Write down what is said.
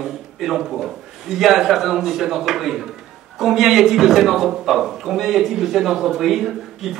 Et l'emploi. Il y a un certain nombre de chefs d'entreprise. Combien y a-t-il de chefs d'entreprise? Combien y a-t-il de chefs d'entreprise qui